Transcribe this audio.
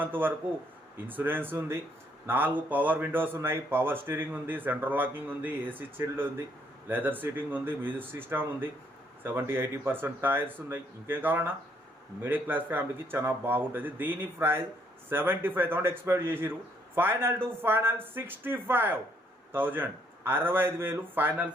Month వరకు insurance ఉంది. నాలుగు పవర్ విండోస్ ఉన్నాయి, పవర్ స్టీరింగ్ ఉంది, సెంట్రల్ లాకింగ్ ఉంది, ఏసీ చిల్డ్ ఉంది, లెదర్ సీటింగ్ ఉంది, మ్యూజిక్ సిస్టమ్ ఉంది, 70-80% టైర్స్ ఉన్నాయి. ఇంకేం కావాలన్నా? మిడిల్ క్లాస్ ఫ్యామిలీకి చాలా బాగుంటుంది. దీని ప్రైస్ 75,000 ఎక్స్పెక్ట్ చేసిరు. Final to final 65,000, 65,000 final.